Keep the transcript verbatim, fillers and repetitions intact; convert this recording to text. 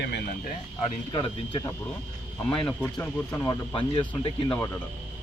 ఏమైందంటే ఆడ ఇంటికాడ దించేటప్పుడు అమ్మాయిని కూర్చొని కూర్చొని వాడు పని చేస్తుంటే కింద పడ్డాడు.